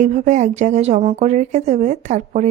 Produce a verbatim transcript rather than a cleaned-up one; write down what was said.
এইভাবে এক জায়গায় জমা করে রেখে দেবে, তারপরে।